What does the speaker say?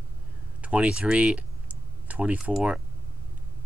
23, 24.